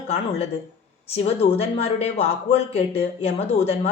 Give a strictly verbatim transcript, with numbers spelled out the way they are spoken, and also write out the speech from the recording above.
ാണുള്ളത്. ശിവദൂതന്മാരുടെ വാക്കുകൾ കേട്ട് യമദൂതന്മാർ.